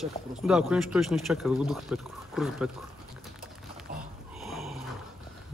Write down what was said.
Да, ако нещо, той ще не изчака да го духа Петко. Кур за Петко.